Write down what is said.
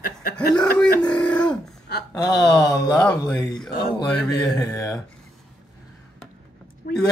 Hello in there. Oh, lovely. All over your hair.